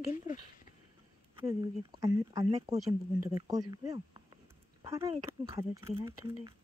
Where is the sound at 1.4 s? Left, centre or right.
Centre.